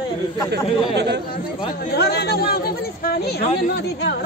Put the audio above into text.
घरमा त उहाँको पनि छ नि, हामीले नदेख्या।